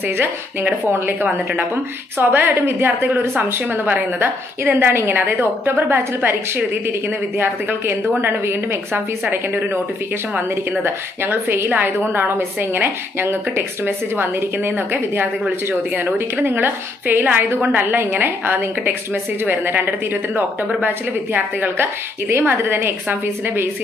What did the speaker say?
നിങ്ങളുടെ ഫോണിലേക്ക് വന്നിട്ടുണ്ട്. അപ്പം സ്വാഭാവികമായിട്ടും വിദ്യാർത്ഥികളുടെ ഒരു സംശയം എന്ന് പറയുന്നത് ഇതെന്താണ് ഇങ്ങനെ, അതായത് ഒക്ടോബർ ബാച്ചിൽ പരീക്ഷ എഴുതിയിട്ടിരിക്കുന്ന വിദ്യാർത്ഥികൾക്ക് എന്തുകൊണ്ടാണ് വീണ്ടും എക്സാം ഫീസ് അടയ്ക്കേണ്ട ഒരു നോട്ടിഫിക്കേഷൻ വന്നിരിക്കുന്നത്? ഞങ്ങൾ ഫെയിൽ ആയതുകൊണ്ടാണോ മിസ് ഇങ്ങനെ ഞങ്ങൾക്ക് ടെക്സ്റ്റ് മെസ്സേജ് വന്നിരിക്കുന്നതെന്നൊക്കെ വിദ്യാർത്ഥികൾ വിളിച്ച് ചോദിക്കുന്നുണ്ട്. ഒരിക്കലും നിങ്ങൾ ഫെയിൽ ആയതുകൊണ്ടല്ല ഇങ്ങനെ നിങ്ങൾക്ക് ടെക്സ്റ്റ് മെസ്സേജ് വരുന്നത്. 2022 ഒക്ടോബർ ബാച്ചിലെ വിദ്യാർത്ഥികൾക്ക് ഇതേമാതിരി തന്നെ എക്സാം ഫീസിനെ ബേസ്